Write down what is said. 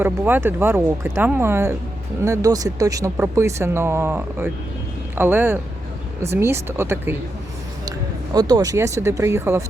Перебувати 2 роки. Там не досить точно прописано, але зміст отакий. Отож, я сюди приїхала в